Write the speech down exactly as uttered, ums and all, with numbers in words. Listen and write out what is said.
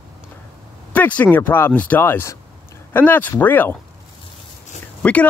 Fixing your problems does. And that's real. We can